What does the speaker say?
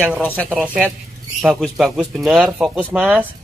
Yang roset-roset bagus-bagus bener, fokus Mas.